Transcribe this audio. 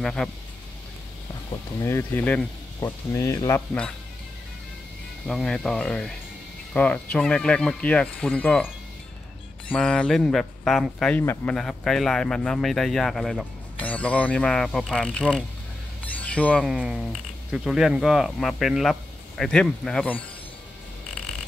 นะครับ กดตรงนี้วิธีเล่นกดตรงนี้รับนะ แล้วไงต่อเอ่ย ก็ช่วงแรกๆเมื่อกี้คุณก็ มาเล่นแบบตาม guide map มันนะครับ guideline มันนะไม่ได้ยากอะไรหรอกนะครับ แล้วก็นี้มาพอผ่านช่วง tutorial ก็มาเป็นรับ item นะครับผม